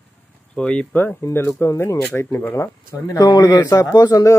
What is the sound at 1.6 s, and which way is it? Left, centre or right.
Speech, left.